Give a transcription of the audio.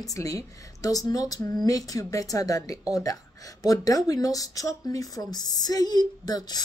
Does not make you better than the other. But that will not stop me from saying the truth.